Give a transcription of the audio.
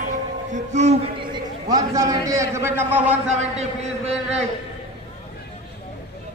Shih Tzu 170, exhibit number 170, please be in ring.